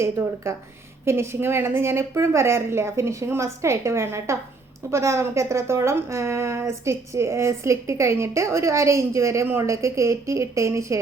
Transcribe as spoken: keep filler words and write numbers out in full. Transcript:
ചെയ്ത് കൊടുക്കുക. ഫിനിഷിങ് വേണമെന്ന് ഞാൻ എപ്പോഴും പറയാറില്ല, ഫിനിഷിങ് മസ്റ്റായിട്ട് വേണം കേട്ടോ. അപ്പോൾ അതാ നമുക്ക് എത്രത്തോളം സ്റ്റിച്ച് സ്ലിറ്റ് കഴിഞ്ഞിട്ട് ഒരു അര ഇഞ്ച് വരെ മുകളിലേക്ക് കയറ്റി ഇട്ടതിന് ശേഷം.